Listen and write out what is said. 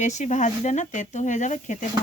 বেশি ভাজবে না, তেতো হয়ে যাবে, খেতে।